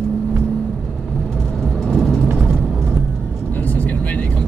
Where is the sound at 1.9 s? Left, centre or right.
Centre.